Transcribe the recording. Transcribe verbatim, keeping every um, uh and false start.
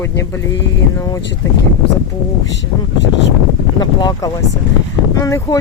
Сьогодні, блін, очі такі запухші. Ну, вчора ж наплакалася. Ну, не хочу.